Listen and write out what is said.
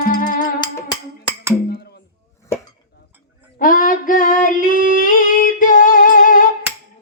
ಅಗಲಿದ.